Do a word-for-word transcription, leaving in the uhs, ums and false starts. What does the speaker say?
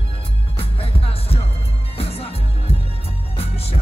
Hey, Astro. Yes, I.